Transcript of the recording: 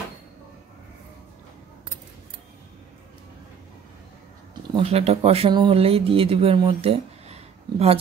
মশলাটা কষানো হলেই দিয়ে দিব এর মধ্যে ভাজা।